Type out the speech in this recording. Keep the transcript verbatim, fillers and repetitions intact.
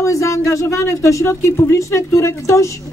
Zaangażowane w to środki publiczne, które ktoś